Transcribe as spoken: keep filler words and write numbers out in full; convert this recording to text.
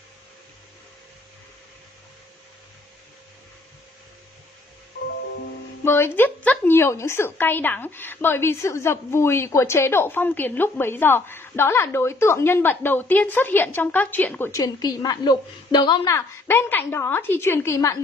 Với rất rất nhiều những sự cay đắng bởi vì sự dập vùi của chế độ phong kiến lúc bấy giờ. Đó là đối tượng nhân vật đầu tiên xuất hiện trong các chuyện của Truyền kỳ Mạn Lục, được không nào? Bên cạnh đó thì Truyền kỳ Mạn